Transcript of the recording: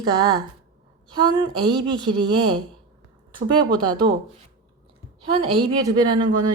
가 현 AB 길이의 두 배보다도, 현 AB의 두 배라는 거는